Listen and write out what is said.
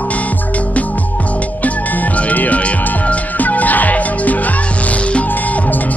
Oi, oi, oi.